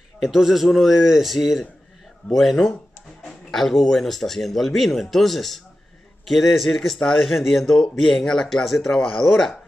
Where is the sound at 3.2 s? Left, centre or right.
Centre.